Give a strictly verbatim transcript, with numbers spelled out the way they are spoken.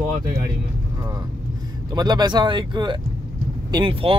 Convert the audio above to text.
बहुत है गाड़ी में। हाँ, तो मतलब ऐसा एक इन्फॉर्म।